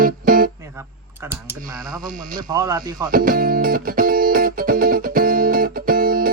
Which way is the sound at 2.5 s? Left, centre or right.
Centre.